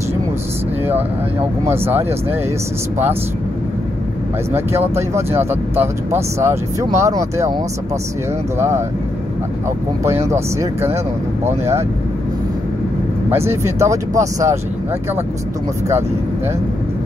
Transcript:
Invadimos em algumas áreas, né, esse espaço. Mas não é que ela está invadindo, ela estava de passagem. Filmaram até a onça passeando lá, acompanhando a cerca, né, no balneário. Mas enfim, estava de passagem, não é que ela costuma ficar ali, né?